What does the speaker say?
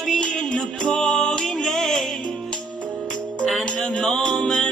Me in the pouring rain, and the moment.